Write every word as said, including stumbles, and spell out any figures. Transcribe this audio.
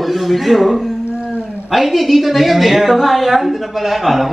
Video. Ay, hindi. Dito na yan eh. Dito nga yan. Dito na pala. Akala ko.